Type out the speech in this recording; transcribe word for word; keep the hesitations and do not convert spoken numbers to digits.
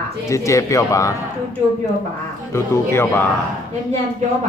ကျယ်ကျယ်ပြောပါ တိုးတိုးပြောပါ တိုးတိုးပြောပါ မြန်မြန်ပြောပါ။